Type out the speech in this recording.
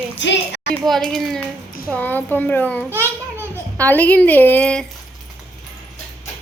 ఇప్పుడు అలిగింది పాపం రా, అలిగింది.